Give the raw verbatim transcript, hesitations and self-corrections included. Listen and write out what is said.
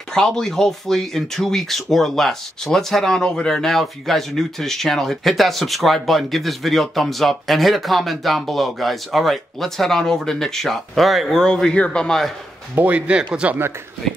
Probably, hopefully, in two weeks or less. So let's head on over there now. If you guys are new to this channel, hit, hit that subscribe button, give this video a thumbs up, and hit a comment down below, guys. All right, let's head on over to Nick's shop. All right, we're over here by my boy Nick. What's up, Nick? Hey.